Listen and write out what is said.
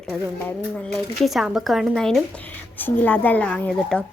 അതുണ്ടായിരുന്നു. നല്ല എനിക്ക് ചാമ്പക്ക വേണമെന്നായാലും പക്ഷേങ്കിൽ അതല്ല വാങ്ങിയത് കേട്ടോ.